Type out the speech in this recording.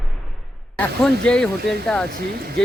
এখন যেই হোটেলটা আছি,